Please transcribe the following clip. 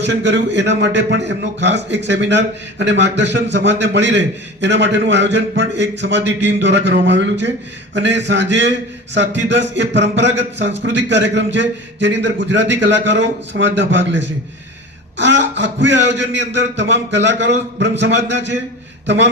કર્યું એના માટે પણ એમનો ખાસ એક સેમિનાર અને માર્ગદર્શન સમાજને મળી રહે એના માટેનું આયોજન પણ એક સમાજની ટીમ દ્વારા કરવામાં આવેલું છે. અને સાંજે 7થી 10 એ પરંપરાગત સાંસ્કૃતિક કાર્યક્રમ છે, જેની અંદર ગુજરાતી કલાકારો સમાજના ભાગ લેશે. આ આખું આયોજનની અંદર તમામ કલાકારો બ્રહ્મ સમાજના છે, તમામ.